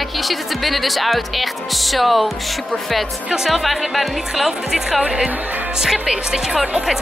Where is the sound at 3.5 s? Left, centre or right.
Centre.